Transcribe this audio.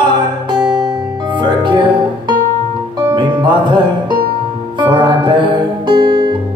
Forgive me, mother, for I bear.